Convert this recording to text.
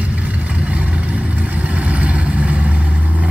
(no speech)